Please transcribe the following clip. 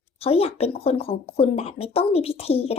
เขาอยากเป็นคนของคุณแบบไม่ต้องมีพิธีก็